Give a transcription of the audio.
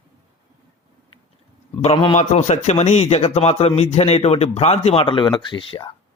బ్రహ్మ మాత్రం సత్యమని, ఈ జగత్తు మాత్రం మిథ్య అనేటువంటి భ్రాంతి మాటలు వినకు శిష్య.